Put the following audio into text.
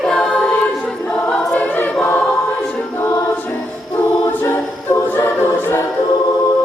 Тут же, тут же, тут же, тут.